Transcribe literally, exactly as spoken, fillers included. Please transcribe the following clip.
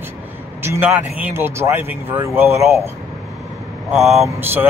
Do not handle driving very well at all. Um, so.